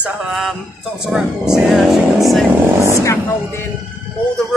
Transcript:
So Dr. Apple's here, as you can see, all the scaffolding, all the